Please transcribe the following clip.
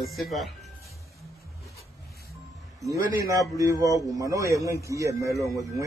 Sịfa na iwe niile abụrụ ihe ọgwụ, mana ọ ya enwe nke ihe emeela onwe gị nwee.